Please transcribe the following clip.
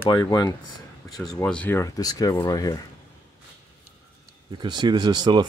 I went, which was here, this cable right here. You can see this is still a